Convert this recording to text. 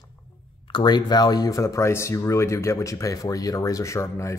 Great value for the price. You really do get what you pay for. You get a razor sharp knife.